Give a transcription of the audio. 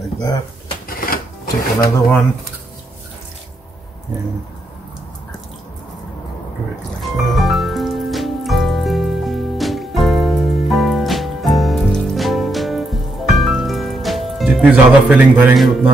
Like that. Take another one and do it like that. जितनी ज़्यादा filling भरेंगे उतना।